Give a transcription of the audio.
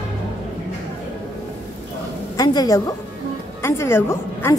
앉으려고? 앉으려고?